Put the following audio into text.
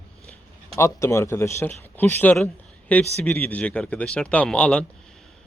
Attım arkadaşlar. Kuşların hepsi bir gidecek arkadaşlar. Tamam mı? Alan.